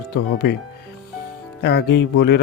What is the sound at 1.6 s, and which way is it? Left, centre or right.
Speech, left.